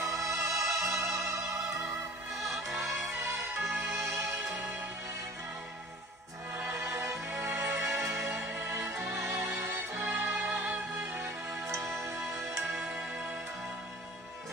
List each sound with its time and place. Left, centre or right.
0.0 s music: right
2.7 s music: centre
3.2 s music: right
6.7 s music: right
10.3 s music: right
11.0 s music: right
13.0 s music: centre